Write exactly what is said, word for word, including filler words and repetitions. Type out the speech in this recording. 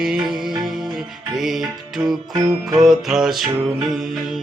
একটুকু কথা শুনি।